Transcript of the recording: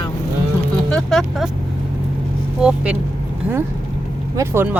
เออ โอ้เป็นฮะเม็ดฝนบ่